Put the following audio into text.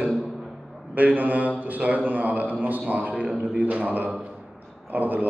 بيننا تساعدنا على أن نصنع شيئا جديدا على أرض الواقع.